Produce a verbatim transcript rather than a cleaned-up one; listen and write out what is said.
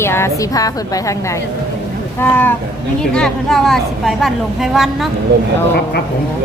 อ่าสิพาเพิ่นไปทางใด ก็ได้ยินอ้ายเพิ่นว่าว่าสิไปบ้านหลงไพวันเนาะ ครับครับผม.